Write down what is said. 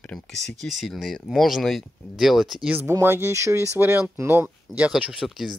Прям косяки сильные. Можно делать из бумаги, еще есть вариант, но я хочу все-таки